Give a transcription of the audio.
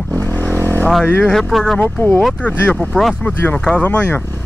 Aí reprogramou pro outro dia, pro próximo dia, no caso amanhã.